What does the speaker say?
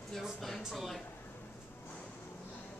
They were playing for like.